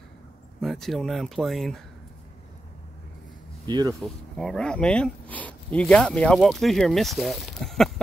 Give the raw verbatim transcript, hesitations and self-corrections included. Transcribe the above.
nineteen oh nine plane. Beautiful. All right, man. You got me. I walked through here and missed that.